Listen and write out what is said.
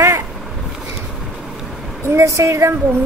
இந்த சைடு தான் போகும்.